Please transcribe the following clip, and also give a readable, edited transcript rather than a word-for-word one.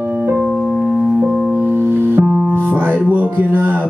If I had woken up.